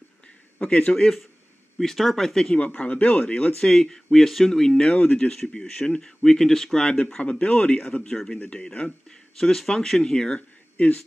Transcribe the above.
Okay, so if we start by thinking about probability, let's say we assume that we know the distribution, we can describe the probability of observing the data. So this function here is